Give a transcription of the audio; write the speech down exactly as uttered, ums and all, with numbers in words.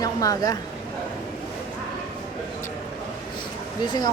Ng umaga. Gising ako.